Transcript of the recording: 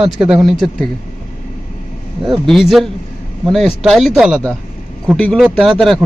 আজকে দেখো নিচের থেকে ব্রিজের মানে স্টাইলই তো আলাদা, খুঁটিগুলো তেরা তেরা।